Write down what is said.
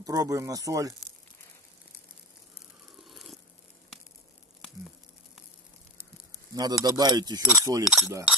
Пробуем на соль. Надо добавить еще соли сюда.